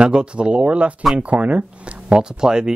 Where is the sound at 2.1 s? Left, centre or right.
Centre.